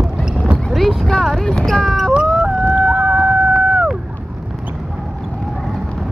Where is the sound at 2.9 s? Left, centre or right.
Centre.